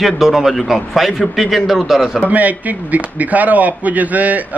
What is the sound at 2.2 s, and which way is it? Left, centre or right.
Speech, right.